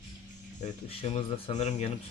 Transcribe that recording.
Evet, ışığımız da sanırım yanıp.